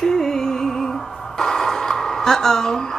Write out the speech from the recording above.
Uh-oh.